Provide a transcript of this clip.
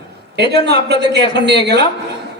এই জন্য আপনাদেরকে এখন নিয়ে গেলাম।